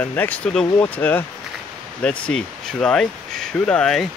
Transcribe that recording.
Next to the water, let's see, should I?